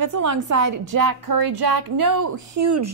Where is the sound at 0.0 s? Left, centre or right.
Right.